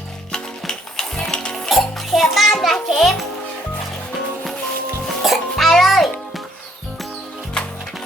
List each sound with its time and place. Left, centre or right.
0.3 s music: centre
1.7 s music: centre
5.0 s music: centre